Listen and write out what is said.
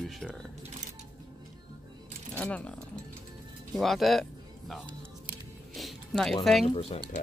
Sure. I don't know. You want that? No. Not your thing? 100% pass.